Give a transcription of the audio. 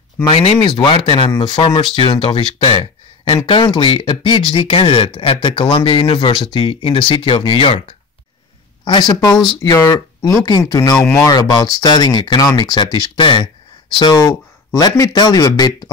My name is Duarte and I'm a former student of ISCTE and currently a PhD candidate at the Columbia University in the city of New York. I suppose you're looking to know more about studying economics at ISCTE, so let me tell you a bit